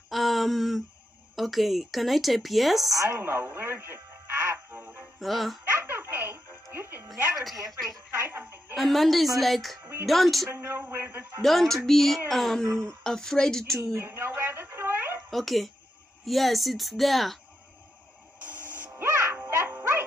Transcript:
Okay, can I type yes? I'm allergic to apples. That's okay. You should never be afraid to try something new. Amanda is like, don't be afraid to. You know where the store is? Okay. Yes, it's there. Yeah, that's right.